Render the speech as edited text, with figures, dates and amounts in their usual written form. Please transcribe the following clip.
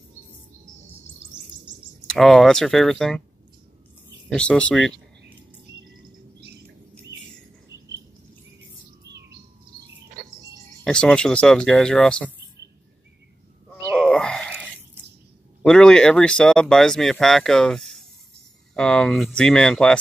Oh, that's her favorite thing? You're so sweet. Thanks so much for the subs, guys. You're awesome. Oh. Literally every sub buys me a pack of Z-Man plastic.